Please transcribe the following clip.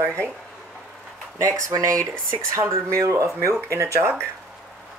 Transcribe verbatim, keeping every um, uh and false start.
Heat. Next we need six hundred mil of milk in a jug.